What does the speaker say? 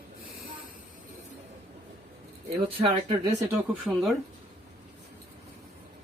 এই হচ্ছে আরেকটা ড্রেস, এটাও খুব সুন্দর।